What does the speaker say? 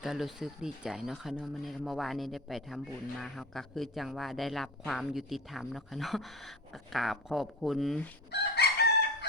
ก็รู้สึกดีใจเนาะค่ะเนาะ มื้อนี้ เมื่อวานนี้ได้ไปทำบุญมา เฮาก็คือจั่งว่าได้รับความยุติธรรมเนาะค่ะเนาะ ก็กราบขอบคุณ